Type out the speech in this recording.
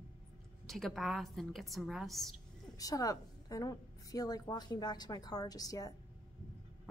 Take a bath and get some rest. Shut up. I don't feel like walking back to my car just yet.